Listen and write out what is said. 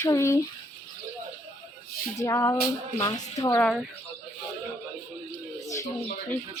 জাল মাছ ধরার।